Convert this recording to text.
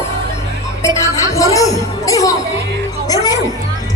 ไปตามหาผัวเร็วในห้อง เร็วเร็ว